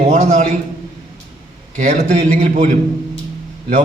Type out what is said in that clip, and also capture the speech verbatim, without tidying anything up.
ഓണനാളിൽ കേരളത്തിലില്ലെങ്കിൽ പോലും.